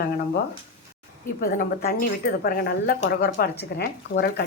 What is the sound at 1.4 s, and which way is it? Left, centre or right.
A woman's voice, left.